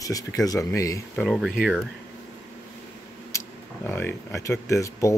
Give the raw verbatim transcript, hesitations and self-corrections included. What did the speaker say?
Just because of me, but over here, I, I took this bolt.